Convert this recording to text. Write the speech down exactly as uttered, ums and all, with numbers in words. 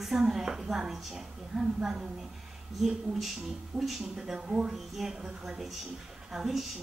Олександра Івановича і Ганни Іванівни є учні, учні педагоги, є викладачі, але ще